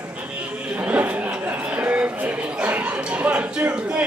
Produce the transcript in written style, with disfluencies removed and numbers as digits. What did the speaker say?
1, 2, 3.